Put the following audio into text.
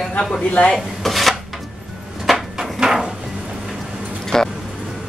ครับกด dislike ครับ